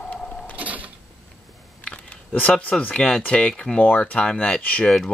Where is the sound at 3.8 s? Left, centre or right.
Left.